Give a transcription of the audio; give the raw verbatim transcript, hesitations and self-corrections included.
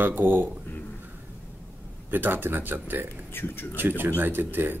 がこう、ベタってなっちゃって、チューチューチューチュー泣いてて。